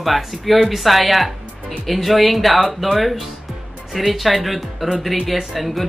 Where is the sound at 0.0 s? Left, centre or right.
Centre.